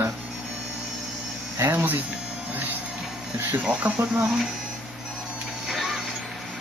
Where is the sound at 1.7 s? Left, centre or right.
Right.